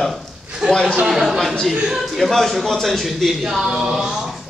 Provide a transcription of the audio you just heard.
外径、半径，有没有学过正弦定理？有。